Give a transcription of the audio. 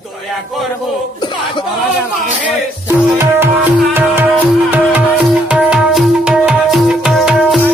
ଦୟା କରବୁ ମାତା ମାହେଶ୍ୱରୀ।